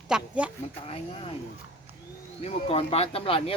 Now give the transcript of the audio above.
จับยะ มันตายง่าย นี่เมื่อก่อนบานตำราเนี้ย